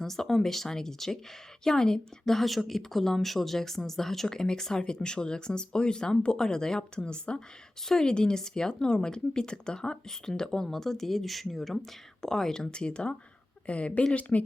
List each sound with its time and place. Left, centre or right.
0.0 s a woman's voice: centre; by 14.4 s left